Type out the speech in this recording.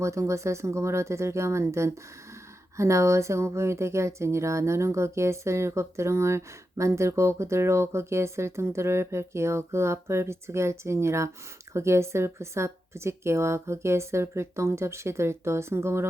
모든 것을 순금으로 두들겨 만든 하나의 세공품이 되게 할지니라. 너는 거기에 쓸 일곱 드릉을 만들고 그들로 거기에 쓸 등들을 밝히어 그 앞을 비추게 할지니라. 거기에 쓸 부집게와 거기에 쓸 불똥 접시들도 순금으로.